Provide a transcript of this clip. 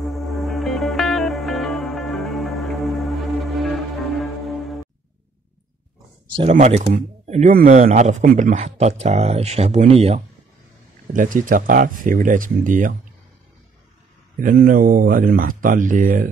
السلام عليكم. اليوم نعرفكم بالمحطة تاع الشهبونية التي تقع في ولاية مدية. لأنه هذه المحطة اللي